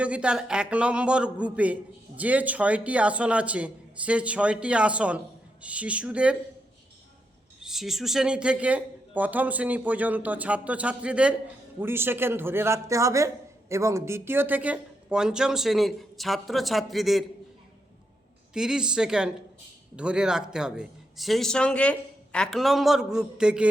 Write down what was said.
প্রতিযোগিতার 1 নম্বর গ্রুপে যে 6টি আসন আছে, সে 6টি আসন শিশুদের শিশু শ্রেণী থেকে প্রথম শ্রেণী পর্যন্ত ছাত্রছাত্রীদের 20 সেকেন্ড ধরে রাখতে হবে এবং দ্বিতীয় থেকে পঞ্চম শ্রেণীর ছাত্রছাত্রীদের 30 সেকেন্ড ধরে রাখতে হবে। সেই সঙ্গে 1 নম্বর গ্রুপ থেকে।